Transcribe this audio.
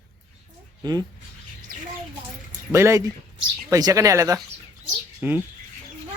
હમ બઈ લાવી હતી. પૈસા કને આલ્યા હતા? હમ.